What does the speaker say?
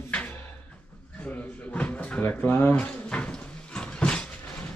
Reklám.